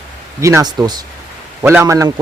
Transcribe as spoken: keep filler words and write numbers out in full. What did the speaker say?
Ginastos. Wala man lang.